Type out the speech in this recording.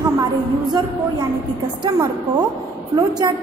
हमारे यूज़र को यानी कि कस्टमर को फ्लो चार्ट।